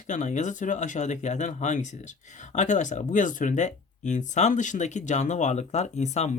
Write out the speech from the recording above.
Açıklanan yazı türü aşağıdakilerden hangisidir? Arkadaşlar bu yazı türünde insan dışındaki canlı varlıklar insanmış.